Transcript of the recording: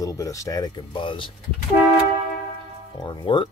Little bit of static and buzz. Horn work.